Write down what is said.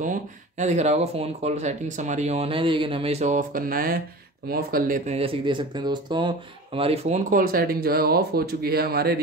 यहाँ दिख रहा होगा phone call settings हमारी ऑन है, लेकिन हमें इसे ऑफ करना है तो हम ऑफ कर लेते हैं। जैसे कि देख सकते हैं दोस्तों, हमारी phone call setting जो है ऑफ हो चुकी है हमारे।